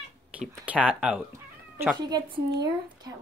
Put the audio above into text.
Keep the cat out. If she gets near, the cat.